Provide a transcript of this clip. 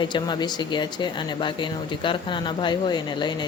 જમવા બેસી ગયા છે અને બાકીનું જે કારખાનાના ભાઈ હોય એને લઈને.